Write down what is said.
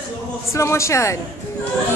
Slow motion.